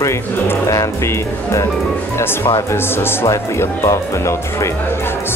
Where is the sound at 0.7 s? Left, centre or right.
Left.